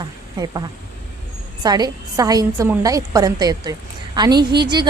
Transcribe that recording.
हे पहा, 6.5 इंच मुंडा इथपर्यंत येतोय. आणि ही जी